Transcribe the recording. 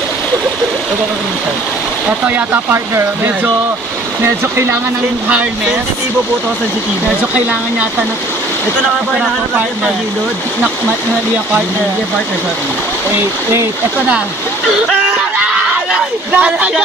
Ito yata, partner, medyo kailangan ng harness. Sensitibo po ito, sensitibo. Medyo kailangan yata ng Ito na nga ba, hinahanap natin yung paghilod? Mali ang partner. Hindi, partner, sorry. Wait, wait, ito na. Aray!